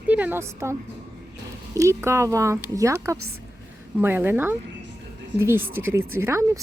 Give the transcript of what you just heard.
90. І кава Якобс мелена 230 грамів.